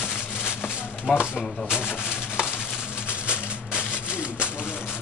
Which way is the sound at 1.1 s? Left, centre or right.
Centre.